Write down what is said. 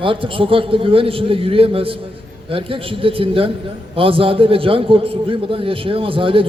Artık sokakta güven içinde yürüyemez, erkek şiddetinden azade ve can korkusu duymadan yaşayamaz hale.